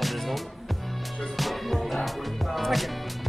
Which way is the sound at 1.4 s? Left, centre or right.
Centre.